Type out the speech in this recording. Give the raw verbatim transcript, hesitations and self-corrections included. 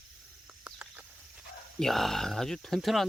야, 아주 튼튼한.